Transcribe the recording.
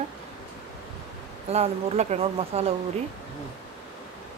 நல்லா அந்த உருளைக்கிழங்கோட மசாலா ஊறி.